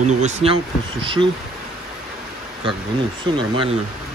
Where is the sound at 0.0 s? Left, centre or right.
Right.